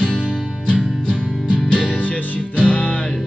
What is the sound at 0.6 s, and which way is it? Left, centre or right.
Music, left.